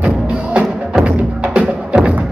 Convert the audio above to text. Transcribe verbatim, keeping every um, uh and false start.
(no speech)